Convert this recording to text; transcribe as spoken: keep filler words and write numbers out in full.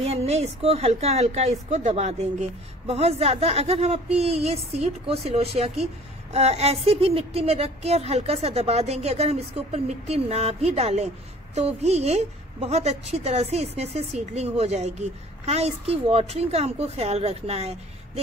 हमने इसको हल्का हल्का इसको दबा देंगे, बहुत ज़्यादा। अगर हम अपनी ये सीड को सिलोशिया की ऐसे भी मिट्टी में रख के और हल्का सा दबा देंगे, अगर हम इसके ऊपर मिट्टी ना भी डालें तो भी ये बहुत अच्छी तरह से इसमें से सीडलिंग हो जाएगी। हाँ, इसकी वाटरिंग का हमको ख्याल रखना है।